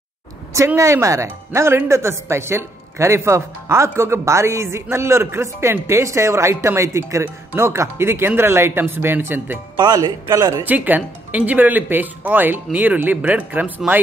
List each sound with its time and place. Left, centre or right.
0.7 s speech: right
9.9 s speech: right
10.6 s speech: right